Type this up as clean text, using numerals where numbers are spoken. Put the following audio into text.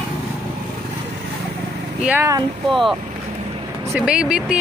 Yan po. Si Baby T.